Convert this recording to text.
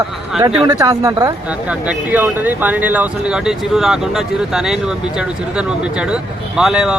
గట్టిగా ఉండే ఛాన్స్ ఉందంటారా? గట్టిగా ఉంటుంది. 12 ఏళ్ళు అవసరం ఉంది కాబట్టి చిరు రాకుండా చిరు తనయుని పంపించాడు, చిరుతను పంపించాడు. బాలయ్య.